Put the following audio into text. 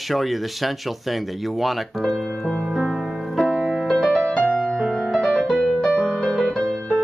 Show you the essential thing that you want to.